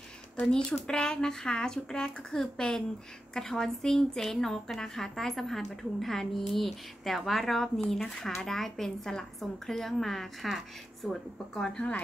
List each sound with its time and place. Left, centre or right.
0.4 s a woman's voice: centre